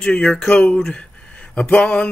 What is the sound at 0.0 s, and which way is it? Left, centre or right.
Speech, centre.